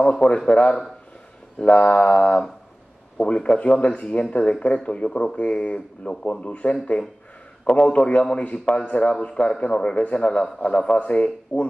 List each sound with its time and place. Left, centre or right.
0.0 s a man's voice: centre
1.6 s speech: left